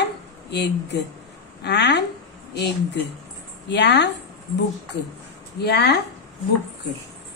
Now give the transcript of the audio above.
Egg, an egg, a book, a book.